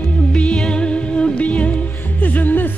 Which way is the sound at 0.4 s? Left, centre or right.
Centre.